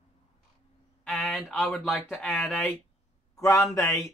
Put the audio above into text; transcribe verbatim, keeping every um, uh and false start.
And I would like to add a grande.